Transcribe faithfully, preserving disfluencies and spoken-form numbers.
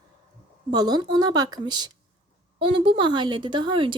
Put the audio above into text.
Balon ona bakmış. Onu bu mahallede daha önce.